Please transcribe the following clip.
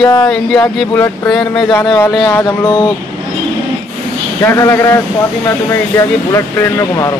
India की bullet train में जाने वाले हैं आज हम लोग। कैसा लग रहा है स्वाति? मैं तुम्हें इंडिया की बुलेट ट्रेन में घुमा रहा हूँ।